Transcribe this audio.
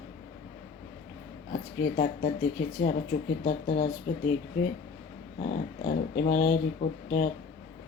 আজকে ডাক্তার দেখেছে, আবার চোখের ডাক্তার আসবে, দেখবে। হ্যাঁ, তার এমআরআই রিপোর্টটা।